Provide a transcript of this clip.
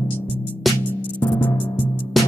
(no speech)